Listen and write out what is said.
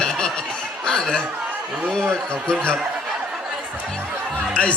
มาเลย โอ้ย ขอบคุณครับ ไอ้